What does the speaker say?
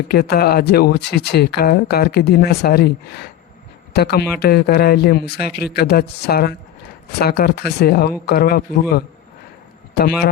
શક્યતા આજે ઓછી છે. કારકિર્દીના સારી તક માટે કરાયેલી મુસાફરી કદાચ સાકાર થશે. આવું કરવા પૂર્વે તમારા.